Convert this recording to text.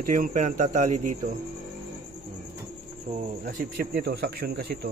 Ito yung pinantatali dito. So, nasipsip nito, suction kasi to.